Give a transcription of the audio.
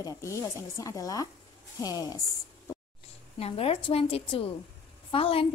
Berarti bahasa Inggrisnya adalah has. Number 22. Valen.